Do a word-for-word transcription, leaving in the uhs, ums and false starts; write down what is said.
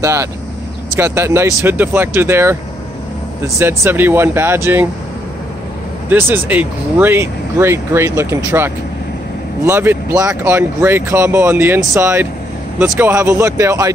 That. It's got that nice hood deflector there, the Z seventy-one badging. This is a great, great, great looking truck. Love it, black on gray combo on the inside. Let's go have a look now. I